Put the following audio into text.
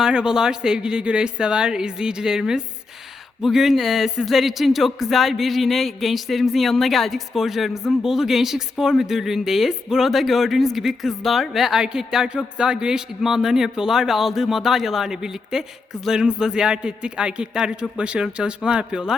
Merhabalar sevgili güreşsever izleyicilerimiz. Bugün sizler için çok güzel bir yine gençlerimizin yanına geldik, sporcularımızın. Bolu Gençlik Spor Müdürlüğü'ndeyiz. Burada gördüğünüz gibi kızlar ve erkekler çok güzel güreş idmanlarını yapıyorlar ve aldığı madalyalarla birlikte kızlarımızı da ziyaret ettik. Erkekler de çok başarılı çalışmalar yapıyorlar.